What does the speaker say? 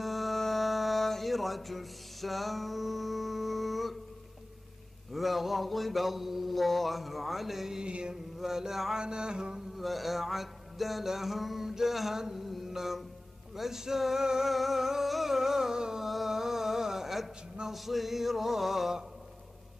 دائرة السوء وغضب الله عليهم ولعنهم وأعد لهم جهنم وساءت مصيرا.